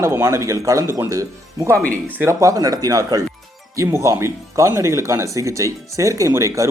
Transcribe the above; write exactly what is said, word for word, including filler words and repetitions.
மாணவிகள் கலந்து கொண்டு முகாமினை சிறப்பாக நடத்தினார்கள். இம்முகாமில் கால்நடைகளுக்கான சிகிச்சை, செயற்கை முறை கரு.